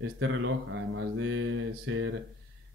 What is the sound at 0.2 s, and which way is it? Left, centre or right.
Mantra, right.